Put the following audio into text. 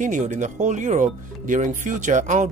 Continued in the whole Europe during future.